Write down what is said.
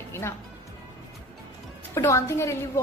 ना। But one thing I really